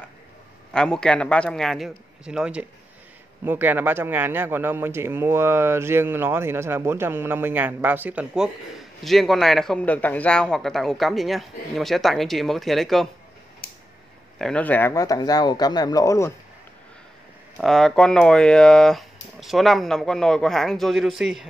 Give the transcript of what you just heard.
À, mua kèn là 300 ngàn chứ, xin lỗi anh chị. Mua kèn là 300 ngàn nhá, còn đâu anh chị mua riêng nó thì nó sẽ là 450 ngàn, bao ship toàn quốc. Riêng con này là không được tặng dao hoặc là tặng ổ cắm chị nhá, nhưng mà sẽ tặng cho anh chị một cái thìa lấy cơm. Tại vì nó rẻ quá, tặng dao ổ cắm này em lỗ luôn. Con nồi số 5 là một con nồi của hãng Zojirushi.